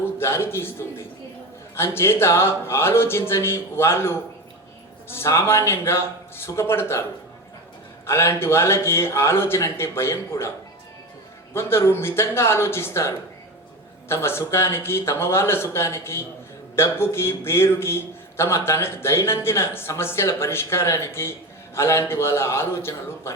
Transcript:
దారితీస్తుంది. అంచేత ఆలోచించని వాళ్ళు సామాన్యంగా సుఖపడతారు. అలాంటి వాళ్ళకి ఆలోచన అంటే భయం కూడా. కొందరు మితంగా ఆలోచిస్తారు. తమ సుఖానికి, తమ వాళ్ళ సుఖానికి, డబ్బుకి, పేరుకి, తమ దైనందిన సమస్యల పరిష్కారానికి అలాంటి వాళ్ళ ఆలోచనలు.